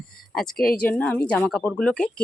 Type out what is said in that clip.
আজকে এই জন্য আমি জামা কাপড়গুলোকে।